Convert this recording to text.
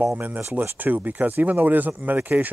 Balm in this list too, because even though it isn't medication,